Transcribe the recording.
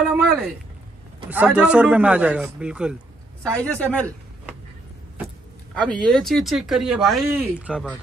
वाला माल है। सब 200 रुपये में आ जाएगा बिल्कुल। Sizes ML। अब ये चीज चेक करिए भाई, क्या बात।